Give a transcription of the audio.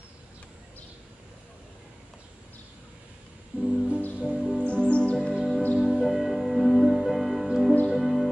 (no speech)